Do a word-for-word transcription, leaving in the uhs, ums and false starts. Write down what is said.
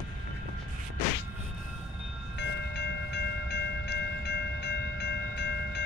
(no speech)